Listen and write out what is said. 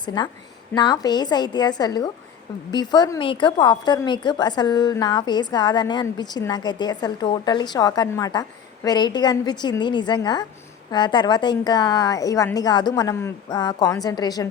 నా ఫేస్ అయితే అసలు before makeup, after makeup అసలు నా ఫేస్ కాదనే అనిపించింది నాకైతే. అసలు టోటల్లీ షాక్ అనమాట, వెరైటీగా అనిపించింది నిజంగా. తర్వాత ఇంకా ఇవన్నీ కాదు, మనం కాన్సన్ట్రేషన్.